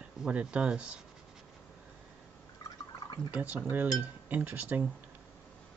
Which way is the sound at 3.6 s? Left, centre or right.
Right.